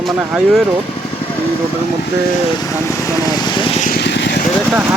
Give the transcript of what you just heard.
মানে highway road, এই রোডের মধ্যে ধান শুকানো হচ্ছে। এটা একটা।